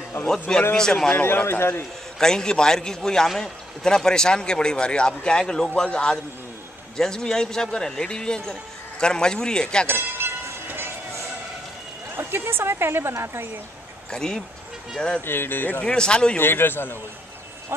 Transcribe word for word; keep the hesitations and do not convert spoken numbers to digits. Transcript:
बहुत बेअदबी से मामला हो रहा था। कहीं की बाहर की कोई हमें इतना परेशान के बड़ी भारी। अब क्या है कि लोग बाग आज जेंट्स भी यहीं पेशाब करें, लेडीज भी यहीं करें, कर मजबूरी है, क्या करें। और कितने समय पहले बना था ये? करीब ज़्यादा एक डेढ़ साल हो एक डेढ़ साल हो गई।